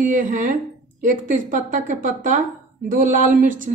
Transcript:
लिए हैं एक तेजपत्ता के पत्ता, 2 लाल मिर्च।